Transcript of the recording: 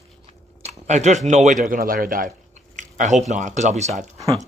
Like, there's no way they're gonna let her die. I hope not, because I'll be sad.